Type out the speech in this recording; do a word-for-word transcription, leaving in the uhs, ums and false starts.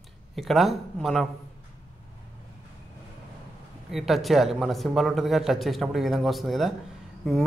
ఇక్కడ మనం ఈ టచ్ చేయాలి. మన సింబల్ ఉంటుంది కదా, టచ్ చేసినప్పుడు ఈ విధంగా వస్తుంది కదా.